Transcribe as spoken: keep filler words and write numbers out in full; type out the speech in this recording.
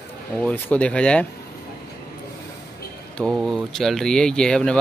और इसको देखा जाए तो चल रही है, ये है अपने पास।